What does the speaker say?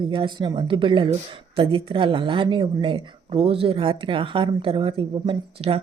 వేయాల్సిన మందు బిళ్ళలు తదితరాలు అలానే ఉన్నాయి. రోజు రాత్రి ఆహారం తర్వాత ఇవ్వమని ఇచ్చిన.